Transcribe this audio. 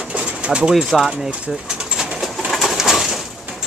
I believe Zott makes it.